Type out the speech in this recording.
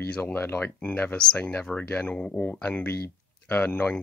On there, like Never Say Never Again, and the 9.